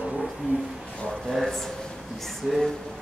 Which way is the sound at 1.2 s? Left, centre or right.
Centre.